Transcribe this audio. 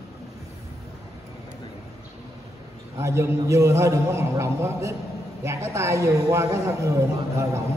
Dừng vừa thôi, đừng có màu rộng quá. Tiếp gạt cái tay vừa qua cái thân người nó rộng.